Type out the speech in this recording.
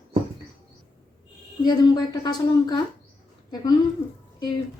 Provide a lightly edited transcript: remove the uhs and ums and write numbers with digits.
দিয়ে দেবো কয়েকটা কাঁচা লঙ্কা। এখন এই